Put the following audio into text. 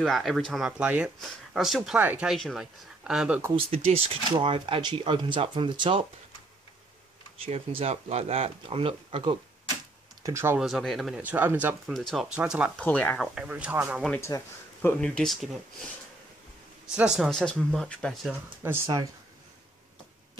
Out every time I play it. I still play it occasionally, but of course the disc drive actually opens up from the top. She opens up like that. I got controllers on it in a minute, so it opens up from the top. So I had to like pull it out every time I wanted to put a new disc in it. So that's nice. That's much better. As I say.